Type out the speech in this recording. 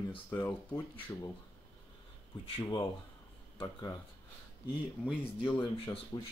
Стоял, почивал такая. И мы сделаем сейчас очень.